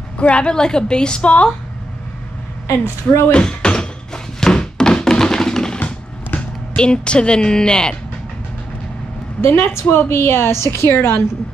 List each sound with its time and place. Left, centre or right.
0.2 s a woman's voice: left
3.3 s a sound: left
5.1 s tap: centre
5.8 s a sound: left
9.4 s a woman's voice: left
10.9 s a woman's voice: left